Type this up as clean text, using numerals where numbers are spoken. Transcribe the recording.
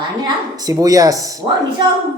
Ano na? Sibuyas. Wa, misaw.